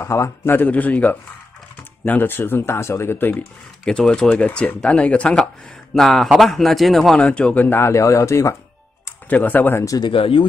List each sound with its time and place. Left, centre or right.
0.0 s a man's voice: left
0.6 s speech: left
3.8 s speech: centre
5.9 s a man's voice: centre
7.2 s speech: centre
7.6 s speech: left
9.3 s speech: left